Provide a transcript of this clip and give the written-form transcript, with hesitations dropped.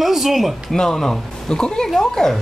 Menos uma. Não, não. O Kong é legal, cara.